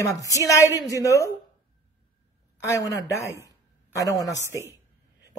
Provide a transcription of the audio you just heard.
M ap deny li, m di no. I wanna die. I don't wanna stay.